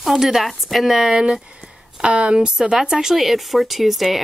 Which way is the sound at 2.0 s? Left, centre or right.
Right.